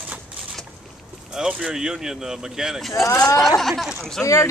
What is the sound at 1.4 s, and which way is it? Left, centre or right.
Speech, centre.